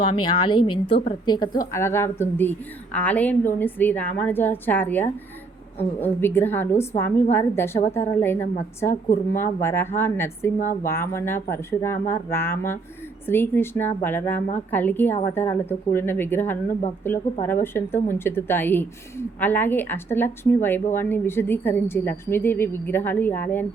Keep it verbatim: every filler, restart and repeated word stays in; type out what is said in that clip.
స్వామి ఆలయం ఎంతో ప్రత్యేకతతో అలరారుతుంది. ఆలయంలోని శ్రీ రామానుజాచార్య విగ్రహాలు స్వామివారి దశావతారాలైన మత్స్య, కూర్మ, వరాహ, నరసింహ, వామన, పరశురామ, రామ, శ్రీకృష్ణ, బలరామ, కల్కి అవతారాలతో కూడిన విగ్రహాలను భక్తులకు పరవశంతో ముంచెత్తుతాయి. అలాగే అష్టలక్ష్మి వైభవాన్ని విశదీకరించి లక్ష్మీదేవి విగ్రహాలు ఈ ఆలయానికి.